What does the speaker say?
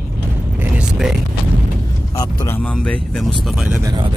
Enis Bey, Abdurrahman Bey ve Mustafa ile beraber.